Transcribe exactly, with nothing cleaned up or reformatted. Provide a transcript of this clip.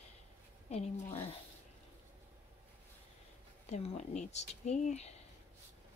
any more than what needs to be.